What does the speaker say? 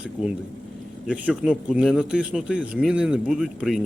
Секунди. Якщо кнопку не натиснути, зміни не будуть прийняті.